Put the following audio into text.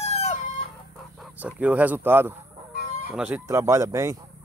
Isso aqui é o resultado. Quando a gente trabalha bem.